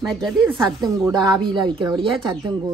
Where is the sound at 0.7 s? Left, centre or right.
Centre.